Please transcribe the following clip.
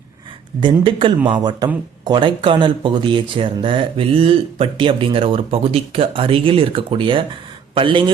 திண்டுக்கல் மாவட்டம் கொடைக்கானல் பகுதியைச் சேர்ந்த வில்பட்டி அப்படிங்கிற ஒரு பகுதிக்கு அருகில் இருக்கக்கூடிய பள்ளிங்க.